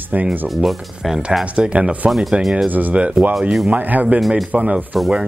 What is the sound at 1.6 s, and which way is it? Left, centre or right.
Speech, right.